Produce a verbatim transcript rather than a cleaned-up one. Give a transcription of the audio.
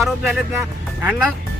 आरोप झालेत ना, यांना.